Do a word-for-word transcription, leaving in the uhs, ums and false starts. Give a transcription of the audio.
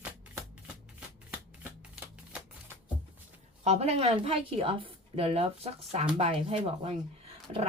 ขอพลังงานไพ่ Key of the Love สักสามใบไพ่บอกว่า